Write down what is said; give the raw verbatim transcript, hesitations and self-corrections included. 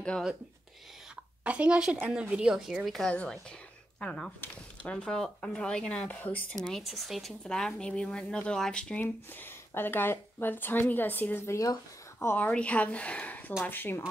Go. I think I should end the video here because, like, I don't know. But I'm, pro- I'm probably gonna post tonight, so stay tuned for that. Maybe another live stream. By the guy, by the time you guys see this video, I'll already have the live stream on.